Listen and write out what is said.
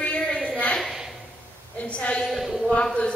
In the neck until you walk those.